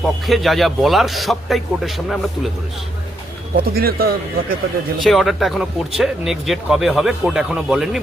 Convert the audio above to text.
পক্ষে যা যা বলার সবটাই কোর্টের সামনে আমরা তুলে ধরেছি। কতদিনের তাকে জেল? সেই অর্ডারটা এখনো করছে, নেক্সট ডেট কবে হবে কোর্ট এখনো বলেননি।